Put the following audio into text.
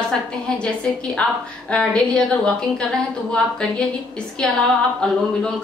सकते हैं, जैसे कि आप डेली अगर वॉकिंग कर रहे हैं तो वो आप करिए ही। इसके अलावा आप अनुलोम विलोम।